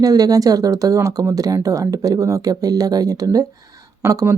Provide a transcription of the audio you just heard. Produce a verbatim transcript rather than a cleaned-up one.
പിന്നെ ഇതിലേക്ക് ഞാൻ ചേർത്ത് കൊടുത്തത് ഉണക്കമുന്തിരിയാണ് കേട്ടോ. അണ്ടിപ്പരിപ്പ് നോക്കിയപ്പോൾ എല്ലാം കഴിഞ്ഞിട്ടുണ്ട്. ഉണക്കമുന്തിരി.